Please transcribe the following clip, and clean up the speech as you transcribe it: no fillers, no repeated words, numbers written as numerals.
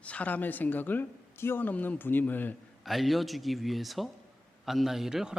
사람의 생각을 뛰어넘는 분임을 알려주기 위해서 안나의 일을